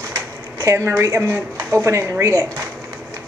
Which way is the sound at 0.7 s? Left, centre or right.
Right.